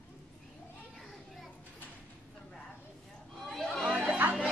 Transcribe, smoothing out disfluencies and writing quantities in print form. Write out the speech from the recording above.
The rabbit, yeah.